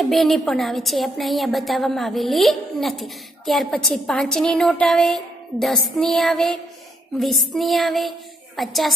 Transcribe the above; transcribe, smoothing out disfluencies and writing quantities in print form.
2ની પણ આવે છે, એ આપણે અહીંયા બતાવવામાં આવેલી નથી. ત્યાર પછી 5ની નોટ આવે, 10ની આવે, 20ની આવે, 50.